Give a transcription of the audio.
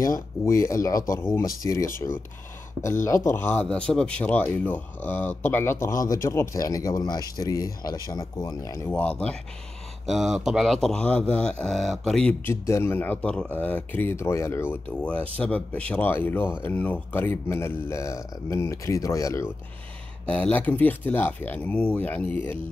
والعطر هو Mysterious عود. العطر هذا سبب شرائي له، طبعا العطر هذا جربته يعني قبل ما اشتريه علشان أكون يعني واضح. طبعا العطر هذا قريب جدا من عطر Creed Royal عود، وسبب شرائي له انه قريب من Creed Royal عود، لكن في اختلاف، يعني مو يعني.